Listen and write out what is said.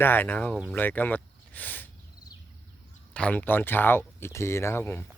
ได้นะครับผมเลยก็มา ทำตอนเช้าอีกทีนะครับผม